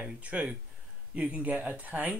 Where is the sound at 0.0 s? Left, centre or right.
Right.